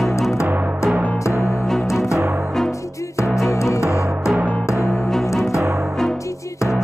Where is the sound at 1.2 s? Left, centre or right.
Left.